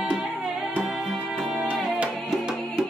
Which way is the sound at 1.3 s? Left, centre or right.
Centre.